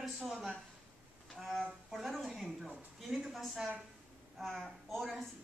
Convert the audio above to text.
Persona, por dar un ejemplo, tiene que pasar horas.